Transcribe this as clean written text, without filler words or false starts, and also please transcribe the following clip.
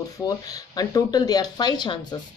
4, and total there are 5 chances.